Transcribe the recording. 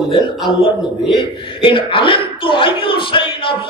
বললেন আল্লাহর নবী, ইন আলিমতু আইয়ু শাইইন।